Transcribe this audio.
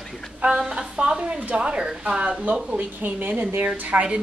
A father and daughter locally came in, and they're tied in.